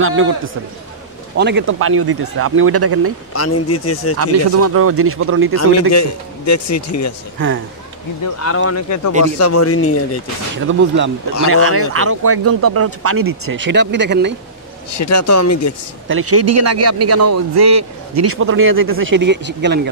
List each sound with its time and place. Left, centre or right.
0.0 s a man's voice: right
1.3 s speech: right
3.3 s a man's voice: left
4.2 s speech: right
5.6 s a man's voice: left
7.3 s a man's voice: right
8.4 s a man's voice: left
10.7 s a man's voice: right
15.0 s a man's voice: left
16.1 s a man's voice: right